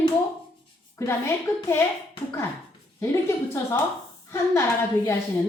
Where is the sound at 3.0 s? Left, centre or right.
Left.